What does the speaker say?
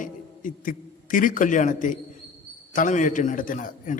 திருக்கல்யாணத்தை தலைமையேற்று நடத்தினார்.